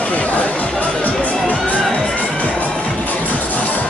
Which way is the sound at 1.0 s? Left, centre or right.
Left.